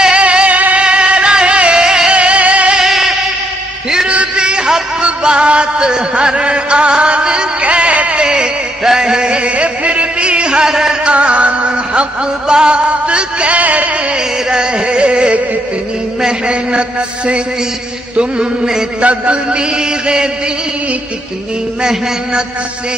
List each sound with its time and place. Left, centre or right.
0.0 s music: right
0.8 s music: right
1.8 s music: centre
2.1 s music: right
2.8 s music: centre
4.1 s a sound: right
7.6 s music: right
10.7 s music: centre
11.1 s music: right
14.1 s music: right
16.2 s a sound: right
18.1 s a sound: right
18.9 s a sound: right